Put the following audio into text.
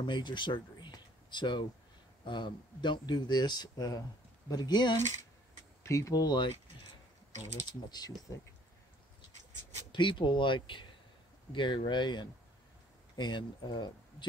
Major surgery. So don't do this. But again, people like, oh, that's much too thick. People like Gary Ray and